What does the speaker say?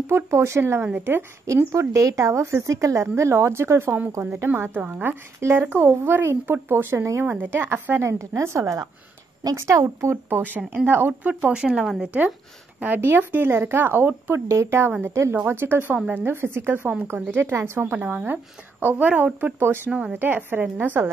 Input போர்ஷனில் வந்துட்டு input டேட்டாவை ஃபிசிக்கல்லேருந்து லாஜிக்கல் ஃபார்முக்கு வந்துட்டு மாற்றுவாங்க. இதில் இருக்க ஒவ்வொரு இன்புட் போர்ஷனையும் வந்துட்டு அஃபரண்ட்னு சொல்லலாம். Next output portion. இந்த அவுட்புட் போர்ஷனில் வந்துட்டு டிஎஃப்டியில் இருக்க அவுட்புட் டேட்டா வந்துட்டு லாஜிக்கல் ஃபார்ம்லேருந்து ஃபிசிக்கல் ஃபார்முக்கு வந்துட்டு ட்ரான்ஸ்ஃபார்ம் பண்ணுவாங்க. ஒவ்வொரு அவுட்புட் போர்ஷனும் வந்துட்டு எஃபரண்ட்னு சொல்லலாம்.